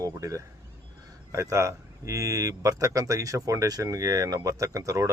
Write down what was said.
ಹೋಗ್ಬಿಟ್ಟಿದೆ, ಆಯಿತಾ? ಈ ಬರ್ತಕ್ಕಂಥ ಈಶಾ ಫೌಂಡೇಶನ್ಗೆ ನಾವು ಬರ್ತಕ್ಕಂಥ ರೋಡ್.